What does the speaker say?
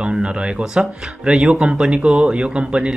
रहेको छ। र यो कम्पनीले।